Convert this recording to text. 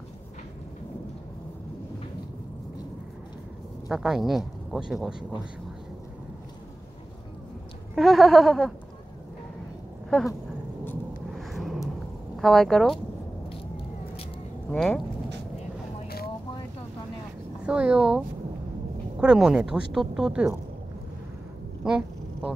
高いね。ゴシゴシゴシゴシ。かわいかろね。そうよ。これもうね、年取っとうとよ。ね。